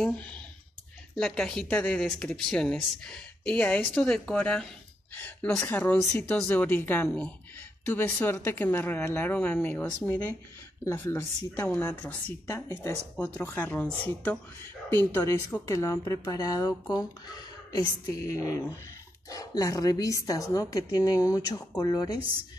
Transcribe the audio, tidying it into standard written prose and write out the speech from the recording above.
La cajita de descripciones. Y a esto decora los jarroncitos de origami. Tuve suerte que me regalaron, amigos. Mire la florcita, una rosita. Este es otro jarroncito pintoresco que lo han preparado con las revistas, ¿no? Que tienen muchos colores.